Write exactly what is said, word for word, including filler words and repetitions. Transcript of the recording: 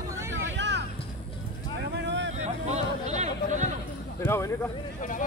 Esperá, vení acá.